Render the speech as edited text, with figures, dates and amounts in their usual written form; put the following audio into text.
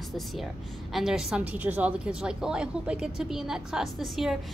This year. And there's some teachers, all the kids are like, oh, I hope I get to be in that class this year.